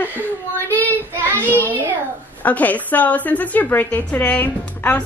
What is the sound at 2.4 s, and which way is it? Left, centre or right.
A woman's voice, centre.